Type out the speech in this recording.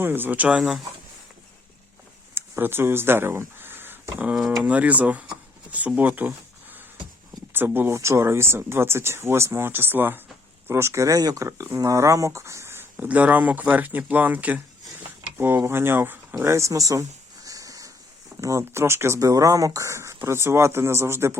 Ну і, звичайно, працюю з деревом. Нарізав в суботу, це було вчора, 28 числа, трошки рейок на рамок, для рамок верхні планки, пообганяв рейсмусом. От, трошки збив рамок. Працювати не завжди.